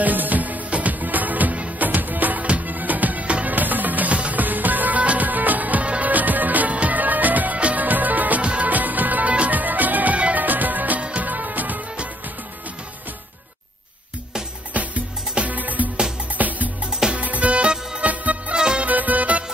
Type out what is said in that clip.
(no speech)